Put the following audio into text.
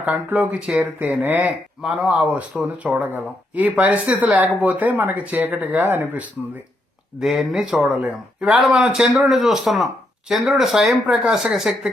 కంట్లోకి చేరితేనే మనం ఆ వస్తువుని చూడగలం. ఈ పరిస్థితి లేకపోతే మనకి చీకటిగా అనిపిస్తుంది, దేన్ని చూడలేము. ఈవేళ మనం చంద్రుడిని చూస్తున్నాం. చంద్రుడు స్వయం ప్రకాశక శక్తి.